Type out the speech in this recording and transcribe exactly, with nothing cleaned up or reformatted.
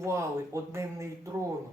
Одним нейтроном.